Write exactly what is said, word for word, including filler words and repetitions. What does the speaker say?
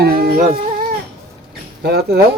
ধর, ধর, হাতে ধর।